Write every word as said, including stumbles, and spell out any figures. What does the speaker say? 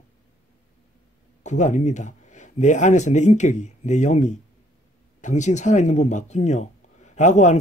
그거 아닙니다. 내 안에서 내 인격이, 내 영이 당신 살아있는 분 맞군요 라고 하는.